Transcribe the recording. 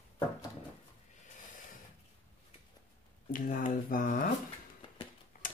Dla lwa.